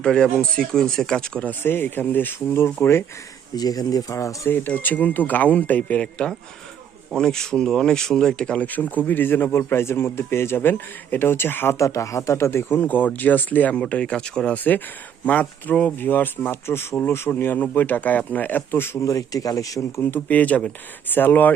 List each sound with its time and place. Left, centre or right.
0.0 s speech: centre
1.5 s speech: left
3.5 s speech: left
4.4 s speech: left
11.8 s speech: left; by 16.0 s centre
16.0 s speech: left
19.0 s speech: left
20.0 s speech: left